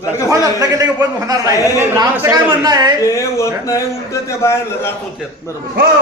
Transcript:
होणार, लगेच लगेच बंद होणार नाही. पण आमचं काय म्हणणं आहे, ते होत नाही, उलट त्या बाहेर जात होते. हो.